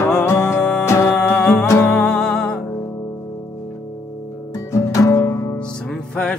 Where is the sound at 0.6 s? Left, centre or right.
Centre.